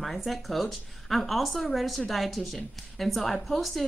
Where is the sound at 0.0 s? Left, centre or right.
Centre.